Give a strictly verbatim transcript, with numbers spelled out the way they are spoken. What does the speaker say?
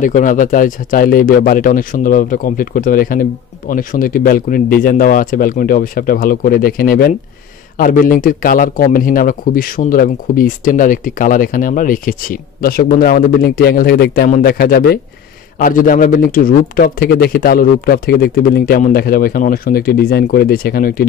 করবেন। আপনারা চাই চাইলে এই বাড়িটা অনেক সুন্দরভাবে আপনারা কমপ্লিট করতে পারেন। এখানে অনেক সুন্দর একটি ব্যালকনির ডিজাইন দেওয়া আছে, ব্যালকনিটি অবশ্যই আপনারা ভালো করে দেখে নেবেন। আর বিল্ডিংটির কালার কম্বিনেশন আমরা খুবই সুন্দর এবং খুবই স্ট্যান্ডার্ড একটি কালার এখানে আমরা রেখেছি। দর্শক বন্ধুরা, আমাদের বিল্ডিংটি অ্যাঙ্গেল থেকে দেখতে এমন দেখা যাবে। আর যদি আমরা বিল্ডিংটি রুফটপ থেকে দেখি তাহলে রুফটপ থেকে দেখতে বিল্ডিংটি এমন দেখা যাবে। এখানে অনেক সুন্দর একটি ডিজাইন করে দিয়েছে, এখানে একটি।